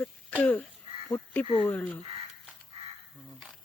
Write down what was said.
ഇതൊക്കെ പൊട്ടി പോവുകയാണല്ലോ.